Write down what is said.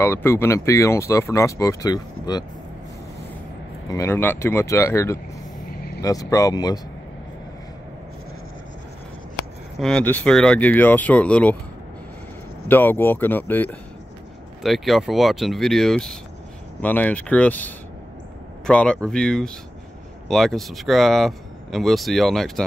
Probably pooping and peeing on stuff we're not supposed to, but I mean, there's not too much out here that's the problem with. I just figured I'd give y'all a short little dog walking update. Thank y'all for watching the videos. My name's Chris, Product Reviews. Like and subscribe, and we'll see y'all next time.